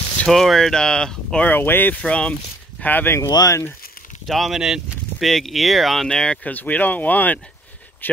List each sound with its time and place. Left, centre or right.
0.3 s speech: centre
1.4 s speech: left
2.0 s speech: centre
2.8 s speech: left
3.2 s speech: left
4.3 s speech: centre
5.2 s speech: centre
6.0 s speech: centre
6.4 s speech: left